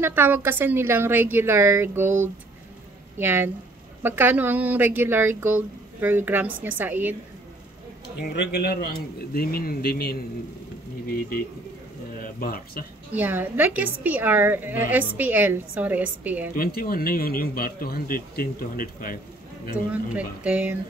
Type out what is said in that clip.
Natawag kasi nilang regular gold. Yan. Magkano ang regular gold per grams niya, Said? Yung regular, ang they mean maybe they bar, صح? Yeah, like SPR, Bar. SPL, sorry, SPL. 21 na yun, yung bar, 210, 205. Ganun ang bar. 210.